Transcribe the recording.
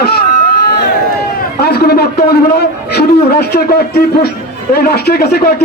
আজ কোনো বক্তব্য দিব না, শুধু রাষ্ট্রের কয়েকটি প্রশ্ন, এই রাষ্ট্রের কাছে কয়েকটি।